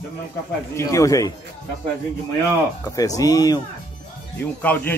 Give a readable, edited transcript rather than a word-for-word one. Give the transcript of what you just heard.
Um cafezinho. O que tem hoje aí? Cafezinho de manhã, ó. Cafezinho. E um caldinho.